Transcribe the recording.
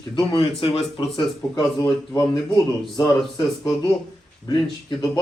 Думаю, цей весь процес показувати вам не буду. Зараз все складу, блінчики добавлю.